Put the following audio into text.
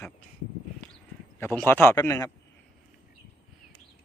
ครับ เดี๋ยวผมขอถอดแป๊บนึงครับ